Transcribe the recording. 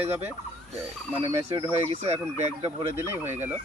যাবে, মানে ম্যাচিউরড হয়ে গেছে। এখন ব্যাগটা ভরে দিলেই হয়ে গেল।